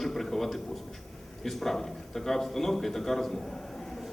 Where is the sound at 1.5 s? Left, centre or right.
Centre.